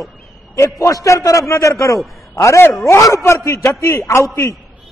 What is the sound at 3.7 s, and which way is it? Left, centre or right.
Speech, left.